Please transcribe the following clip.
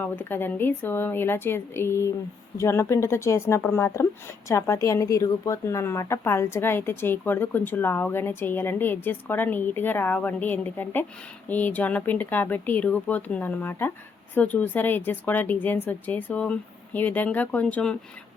అవ్వదు కదండి. సో ఇలా ఈ జొన్న పిండితో చేసినప్పుడు మాత్రం చపాతీ అనేది ఇరిగిపోతుంది అనమాట. పల్చగా అయితే చేయకూడదు, కొంచెం లావుగానే చేయాలండి. ఎడ్జెస్ కూడా నీట్గా రావండి, ఎందుకంటే ఈ జొన్న పిండి కాబట్టి ఇరిగిపోతుంది అనమాట. సో చూసారా, ఎడ్జెస్ కూడా డిజైన్స్ వచ్చాయి. సో ఈ విధంగా కొంచెం